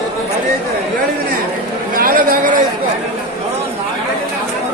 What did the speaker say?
ಹೇಳಿದೀನಿ, ನಾಳೆ ಬ್ಯಾಗಲ್ಲ ಇಸ್ಕೋ.